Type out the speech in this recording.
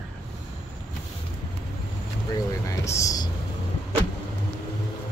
Really nice.